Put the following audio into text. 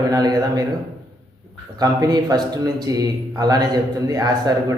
వినాలి కదా మీరు. కంపెనీ ఫస్ట్ నుంచి అలానే చెప్తుంది. యాజ్ సార్ కూడా.